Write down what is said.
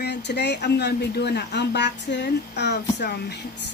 Today I'm going to be doing an unboxing of some